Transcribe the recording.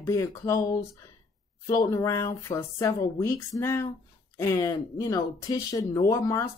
Being closed, floating around for several weeks now. And, you know, Tisha nor